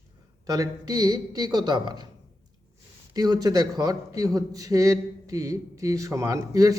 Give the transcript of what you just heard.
তাহলে টি, টি কত আবার? টি হচ্ছে, দেখো, টি হচ্ছে টি, টি সমান ইউ এর।